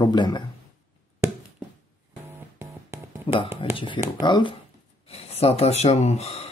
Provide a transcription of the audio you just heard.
Probleme. Da, aici e firul cald. Să atașăm.